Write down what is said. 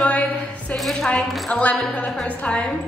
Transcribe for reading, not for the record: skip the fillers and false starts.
Say you're trying a lemon for the first time.